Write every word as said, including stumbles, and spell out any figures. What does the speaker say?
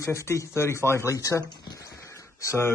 fifty, thirty-five litre. So.